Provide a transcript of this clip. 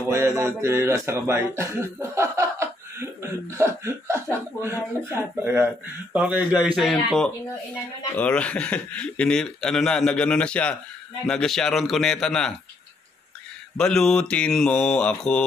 Kuya, tsinelas sa kamay. 10 na yun sa atin. Ayan. Okay guys, ayun po. Inano na. Alright. Ano na, nagano na siya. Nag-Sharon Cuneta na. Balutin mo ako.